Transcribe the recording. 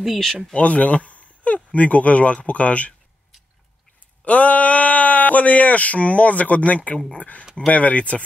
Dišem. Ozbiljno. Niko kaže ovako, pokaži. Ko da ješ mozak od neke veverice.